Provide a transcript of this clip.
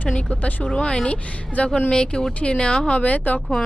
আনুষ্ঠানিকতা শুরু হয়নি। যখন মেয়েকে উঠিয়ে নেওয়া হবে তখন।